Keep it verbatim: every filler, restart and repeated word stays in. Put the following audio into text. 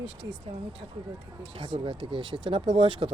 মিষ্টি ইসলাম, আমি ঠাকুরগাঁও থেকে এসেছি। ঠাকুরগাঁ থেকে এসেছেন। আপনার বয়স কত?